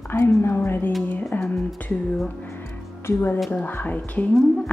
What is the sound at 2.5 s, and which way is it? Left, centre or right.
Music, left.